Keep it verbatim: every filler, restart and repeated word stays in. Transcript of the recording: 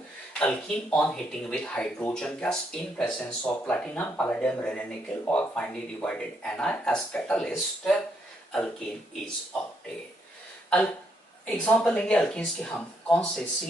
Alkene on heating with hydrogen gas in presence of platinum, palladium, Raney nickel or finely divided Ni as catalyst, alkene is obtained. Example लेंगे alkenes के हम कौन से? C.